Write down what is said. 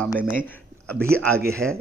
मामले में भी आगे है।